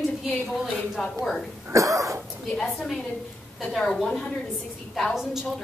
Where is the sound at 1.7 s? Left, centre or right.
Right.